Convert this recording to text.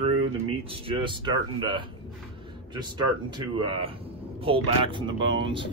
Through, the meat's just starting to pull back from the bones.